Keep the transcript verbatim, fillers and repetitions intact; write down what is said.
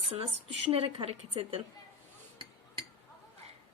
Düşünerek hareket edin.